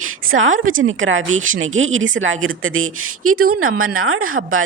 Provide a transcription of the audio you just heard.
ಸಾರ್ವಜನಿಕರ ವೀಕ್ಷಣೆಗೆ ಇರಿಸಲಾಗಿರುತ್ತದೆ. ಇದು ನಮ್ಮ ನಾಡ ಹಬ್ಬ.